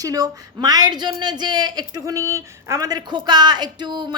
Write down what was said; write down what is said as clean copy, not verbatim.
ছিল মায়ের জন্য যে একটুখানি আমাদের খোকা একটু।